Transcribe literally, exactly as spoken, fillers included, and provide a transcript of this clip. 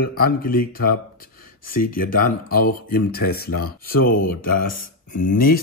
Angelegt habt, seht ihr dann auch im Tesla. So, das nächste.